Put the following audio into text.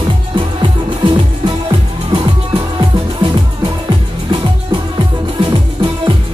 (no speech)